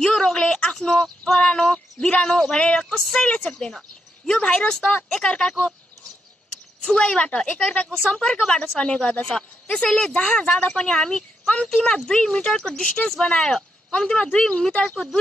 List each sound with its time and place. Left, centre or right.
0.0 s a sound: centre
1.2 s speech: centre
3.3 s speech: left
6.8 s speech: centre